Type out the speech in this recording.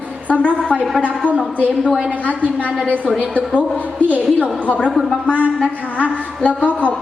สำหรับไฟประดับของน้องเจมส์ด้วยนะคะ ทีมงานนเรศวรเอ็นเตอร์กรุ๊ปพี่เอพี่หลงขอบพระคุณมากๆนะคะ แล้วก็ขอบ